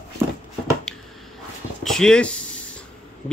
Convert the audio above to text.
GS.